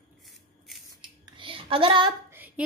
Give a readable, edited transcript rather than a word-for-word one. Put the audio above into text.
अगर आप ये